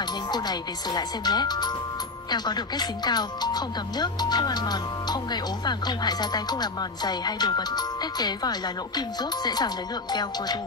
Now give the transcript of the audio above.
Nhanh cô này để sửa lại xem nhé. Keo có độ kết dính cao, không thấm nước, không ăn mòn, không gây ố vàng, không hại da tay, không làm mòn giày hay đồ vật. Thiết kế vòi là lỗ kim giúp dễ dàng lấy lượng keo vừa đủ.